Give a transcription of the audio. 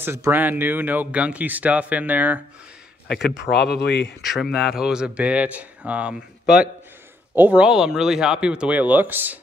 This is brand new, no gunky stuff in there. I could probably trim that hose a bit, but overall, I'm really happy with the way it looks.